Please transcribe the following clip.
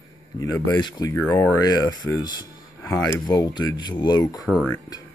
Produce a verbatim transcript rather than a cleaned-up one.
You know, basically your R F is high voltage, low current.